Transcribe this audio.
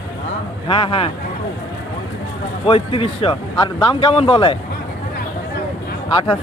হ্যাঁ হ্যাঁ, 3500। আর দাম কেমন বলে? 28।